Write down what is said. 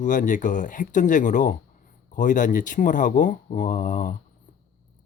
이제 그 핵전쟁으로 거의 다 이제 침몰하고.